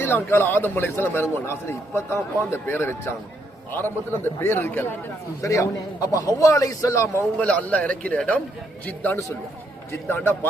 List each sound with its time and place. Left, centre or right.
0.0 s a man's voice: left
4.1 s a man's voice: left
5.4 s a man's voice: left
7.3 s a man's voice: centre